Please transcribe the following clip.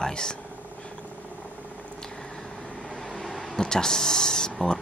Device. Ngecas power.